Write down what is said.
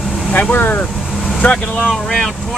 And we're trucking along around